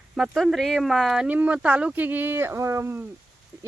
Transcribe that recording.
ಮತ್ತೊಂದ್ರಿ, ನಿಮ್ಮ ತಾಲೂಕಿಗೆ.